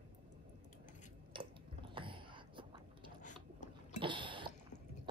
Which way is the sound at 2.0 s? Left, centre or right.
Centre.